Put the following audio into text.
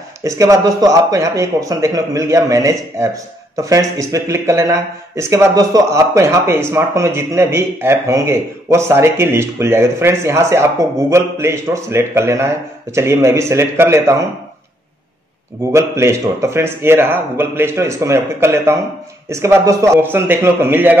इसके बाद दोस्तों आपको यहाँ पे एक ऑप्शन देखने को मिल गया मैनेज ऐप्स, तो फ्रेंड्स इस पर क्लिक कर लेना है। इसके बाद दोस्तों आपको यहाँ पे स्मार्टफोन में जितने भी ऐप होंगे वो सारे की लिस्ट खुल जाएगी। तो फ्रेंड्स यहाँ से आपको Google play store select कर लेना है। तो चलिए मैं भी सेलेक्ट कर लेता हूँ Google play store. तो फ्रेंड्स ये रहा Google play store, इसको मैं ओके कर लेता हूँ। इसके बाद दोस्तों ऑप्शन देखने को मिल जाएगा।